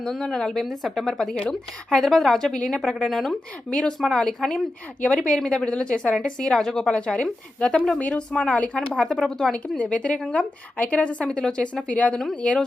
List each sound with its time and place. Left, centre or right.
0.0 s speech: centre
3.7 s a woman's voice: centre
9.5 s a woman's voice: centre